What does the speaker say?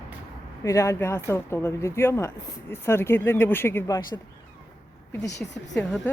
Viral bir hastalık da olabilir diyor ama sarı kedilerin de bu şekilde başladı. Bir dişi sipsiyahıdı.